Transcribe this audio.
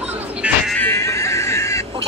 O que